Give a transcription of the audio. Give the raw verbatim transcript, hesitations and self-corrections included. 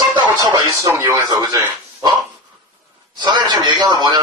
썼다고 쳐봐, 인수정리 이용해서, 그지? 어? 선생님 지금 얘기하는 뭐냐면.